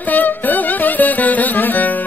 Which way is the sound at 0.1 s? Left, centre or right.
Left.